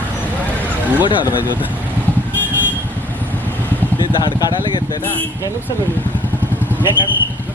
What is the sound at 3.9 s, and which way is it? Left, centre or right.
Speech, left.